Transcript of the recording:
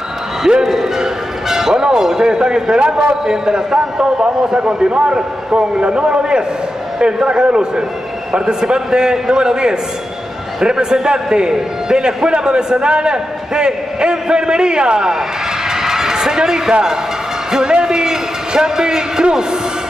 Bien, bueno, ustedes están esperando. Mientras tanto, vamos a continuar con la número 10, en traje de luces. Participante número 10, representante de la Escuela Profesional de Enfermería, señorita Yulemi Chambi Cruz.